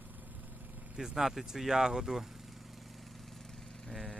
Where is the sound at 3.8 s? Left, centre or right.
Centre.